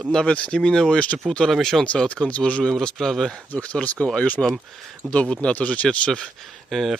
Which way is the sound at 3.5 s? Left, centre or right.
Left.